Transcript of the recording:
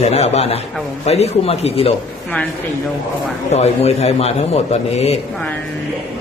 ชนะกลับบ้านนะ ครับผม ไฟต์นี้คุมมากี่กิโล ประมาณ4 โลกว่า ต่อยมวยไทยมาทั้งหมดตอนนี้ ประมาณ